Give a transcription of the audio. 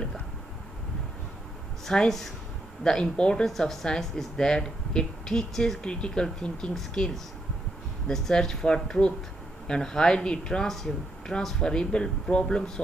का। Science, the importance of science is that it teaches critical thinking skills, the search for truth and highly transferable problem.